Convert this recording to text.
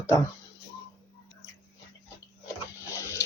Там.